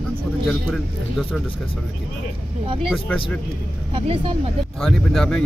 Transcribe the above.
वो तो जनपुर हिंदुस्तान डिस्कस हमने किया, कोई स्पेसिफिक नहीं किया। अगले साल मध्य था नहीं पंजाब में।